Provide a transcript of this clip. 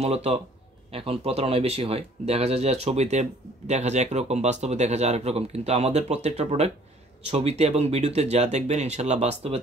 মূলত এখন প্রতারণায় বেশি হয়। দেখা যায় যে ছবিতে দেখা যায় একরকম, বাস্তবে দেখা যায় আরেক রকম। কিন্তু আমাদের প্রত্যেকটা প্রোডাক্ট ছবিতে এবং ভিডিওতে যা দেখবেন ইনশাল্লাহ বাস্তবে।